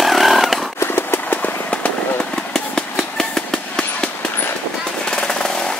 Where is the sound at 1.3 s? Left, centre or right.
Left.